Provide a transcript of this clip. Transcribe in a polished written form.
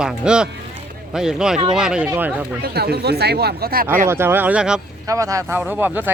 ฟังเออนางเอกน้อยคือประมาณนางเอกน้อยครับผม เต่าต้องสดใสพร้อมเขาท่า เอาละอาจารย์เอายังครับ เขาว่าเท่าเขาพร้อมสดใส